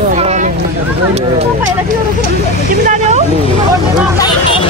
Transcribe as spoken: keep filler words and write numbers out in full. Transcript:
तिमी जाने हो?